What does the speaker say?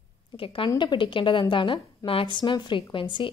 Okay, കണ്ടുപിടിക്കേണ്ടത് എന്താണ്? Maximum frequency.